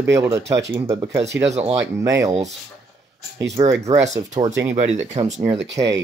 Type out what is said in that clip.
Be able to touch him, but because he doesn't like males, he's very aggressive towards anybody that comes near the cage.